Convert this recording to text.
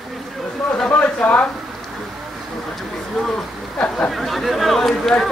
Zabalit sám.